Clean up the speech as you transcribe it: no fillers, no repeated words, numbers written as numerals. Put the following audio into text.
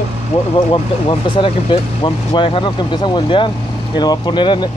Voy a empezar a que voy a dejarlo que empiece a weldear y lo voy a poner en.